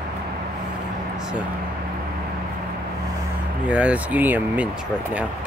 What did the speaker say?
So, yeah, I'm just eating a mint right now.